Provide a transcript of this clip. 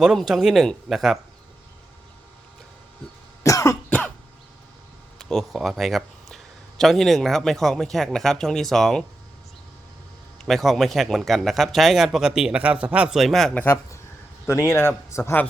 Volume ช่องที่1นะครับ โอ้ขออภัยครับ ช่องที่1นะครับไม่คอกไม่แคกนะครับ ช่องที่ 2 ไม่คอกไม่แคกเหมือนกันนะครับ ใช้งานปกตินะครับ สภาพสวยมากนะครับ ตัวนี้นะครับสภาพ